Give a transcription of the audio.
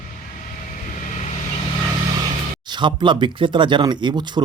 শাপলা বিক্রেতারা জানান, এবছর